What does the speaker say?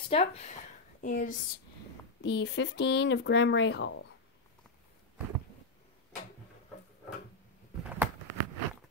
Next up is the 15 of Graham Rahal.